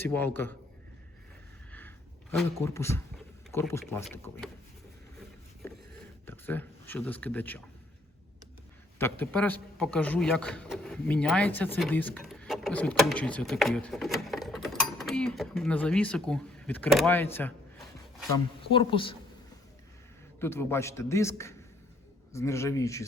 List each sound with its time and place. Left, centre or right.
0.0 s a man's voice: centre
2.3 s a man's voice: centre
5.6 s a sound: centre
6.2 s speech: centre
9.0 s a man's voice: centre
18.7 s a man's voice: centre
20.4 s a man's voice: centre